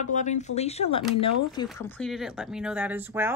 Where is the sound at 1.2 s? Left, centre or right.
Left.